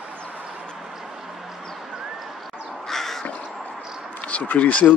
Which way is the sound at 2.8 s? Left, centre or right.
Centre.